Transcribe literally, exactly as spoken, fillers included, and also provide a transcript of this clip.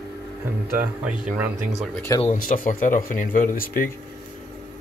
And uh, like you can run things like the kettle and stuff like that off an inverter this big.